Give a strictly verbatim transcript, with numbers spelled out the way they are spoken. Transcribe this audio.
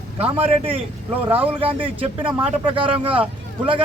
కామారెడ్డిలో రాహుల్ గాంధీ చెప్పిన మాట ప్రకారంగా కులగ.